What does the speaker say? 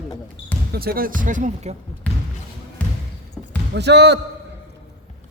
그럼 제가 심판 볼게요. One shot!